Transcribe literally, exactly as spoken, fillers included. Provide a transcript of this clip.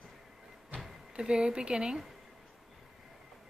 The very beginning.